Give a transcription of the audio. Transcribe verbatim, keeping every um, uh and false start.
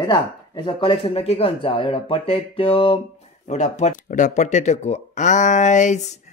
है त। यसमा कलेक्सनमा के के हुन्छ? एउटा पटेटो, एउटा पट एउटा पटेटोको आइज।